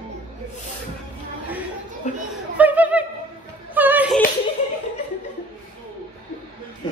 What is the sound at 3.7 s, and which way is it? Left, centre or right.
Music, centre.